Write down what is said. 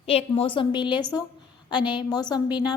એક મોસંબી લેશું અને મોસંબીના